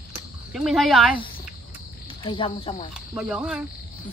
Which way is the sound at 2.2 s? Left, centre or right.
Centre.